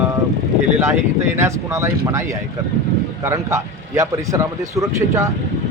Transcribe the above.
केलेला आहे. इथं येण्यास कुणालाही मनाई आहे, कारण का या परिसरामध्ये सुरक्षेच्या.